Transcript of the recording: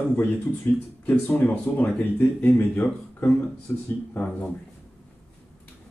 Vous voyez tout de suite quels sont les morceaux dont la qualité est médiocre, comme ceci par exemple.